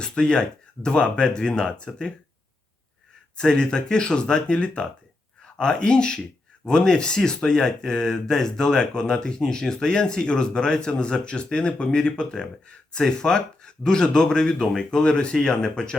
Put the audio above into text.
Стоять два Б-12, це літаки, що здатні літати. А інші, вони всі стоять десь далеко на технічній стоянці і розбираються на запчастини по мірі потреби. Цей факт дуже добре відомий. Коли росіяни почали